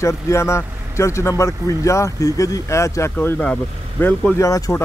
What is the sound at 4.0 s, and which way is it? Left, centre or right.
Speech, left.